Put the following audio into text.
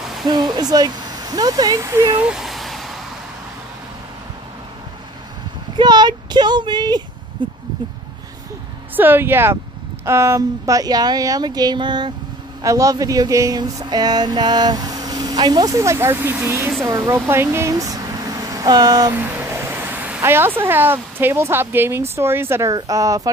who is like, no thank you. God, kill me. So yeah. But yeah, I am a gamer. I love video games, and I mostly like RPGs or role-playing games. I also have tabletop gaming stories that are fun.